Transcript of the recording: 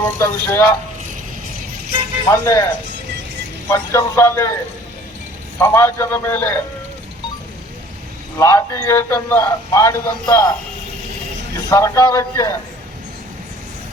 ವಿಷಯ, ಮೊನ್ನೆ ಪಂಚಮಸಾಲಿ ಸಮಾಜದ ಮೇಲೆ ಲಾಠಿ ಏಟನ್ನ ಮಾಡಿದಂತ ಈ ಸರ್ಕಾರಕ್ಕೆ.